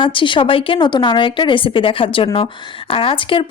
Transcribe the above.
জানাচ্ছি সবাইকে নতুন আরও একটা রেসিপি দেখার জন্য। আর আজকের